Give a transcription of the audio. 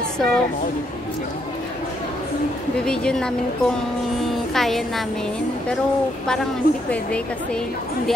So, bibidyo namin kung kaya namin. Pero parang hindi pwede kasi hindi.